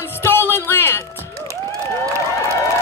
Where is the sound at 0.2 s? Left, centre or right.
Left.